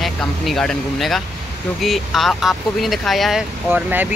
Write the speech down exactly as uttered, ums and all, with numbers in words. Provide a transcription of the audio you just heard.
Company garden घूमने का, क्योंकि आ, आपको भी नहीं दिखाया है और मैं भी।